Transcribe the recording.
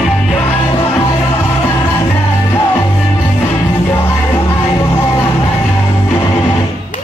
Yo ayo ayo olahraga. Yo ayo ayo olahraga.